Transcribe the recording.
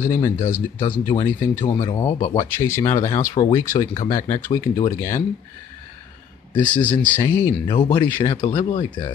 Him and doesn't do anything to him at all, but what, chase him out of the house for a week so he can come back next week and do it again? This is insane. Nobody should have to live like this.